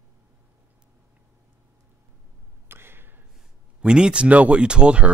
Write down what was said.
We need to know what you told her.